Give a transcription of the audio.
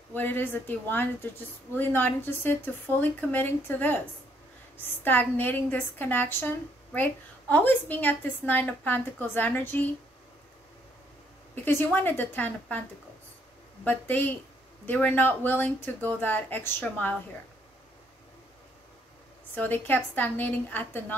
What it is that they wanted. They're just really not interested to fully committing to this. Stagnating this connection, right? Always being at this Nine of Pentacles energy, because you wanted the Ten of Pentacles, but they were not willing to go that extra mile here. So they kept stagnating at the